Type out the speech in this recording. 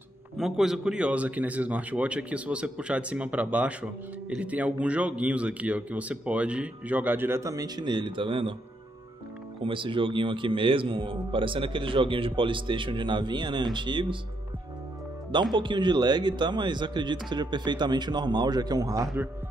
Uma coisa curiosa aqui nesse smartwatch é que se você puxar de cima para baixo, ó, ele tem alguns joguinhos aqui, ó, que você pode jogar diretamente nele, tá vendo? Como esse joguinho aqui mesmo, parecendo aqueles joguinhos de Polystation de navinha, né, antigos. Dá um pouquinho de lag, tá? Mas acredito que seja perfeitamente normal, já que é um hardware.